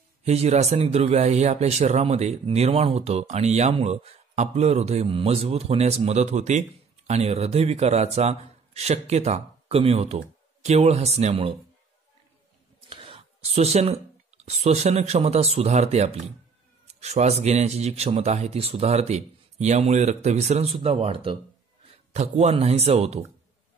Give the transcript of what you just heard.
हे जे रासायनिक द्रव्य आहे हे आपल्या शरीरामध्ये निर्माण होतं आणि यामुळं आपलं हृदय मजबूत होण्यास मदत होते आणि हृदयविकाराचा शक्यता कमी होतो केवळ हसण्यामुळं. श्वसन क्षमता सुधारते आपली, श्वास घेण्याची जी क्षमता आहे ती सुधारते. यामुळे रक्तभिसरण सुद्धा वाढतं, थकवा नाहीसा होतो.